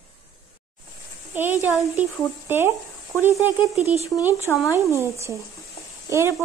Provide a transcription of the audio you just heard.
এই জলটি ফুটতে 20 থেকে 30 মিনিট সময় নিয়েছে। এরপর।